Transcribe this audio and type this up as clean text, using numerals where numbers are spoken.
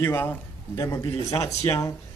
Demobilizacja.